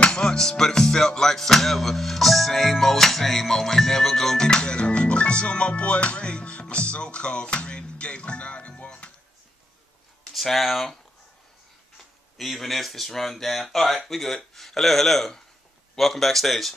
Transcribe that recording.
Months, but it felt like forever. Same old, same old, ain't never gonna get better. Up until my boy Ray, my so-called friend, gave a nod and walked town, even if it's run down. All right, we good. Hello, hello. Welcome backstage.